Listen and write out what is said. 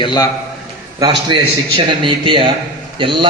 ಎಲ್ಲ ರಾಷ್ಟ್ರೀಯ ಶಿಕ್ಷಣ ನೀತಿಯ ಎಲ್ಲ.